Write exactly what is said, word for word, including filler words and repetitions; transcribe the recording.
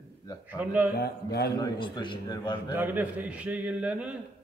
Şonda Источниклер vardı. Дагнефте işlegenlerini.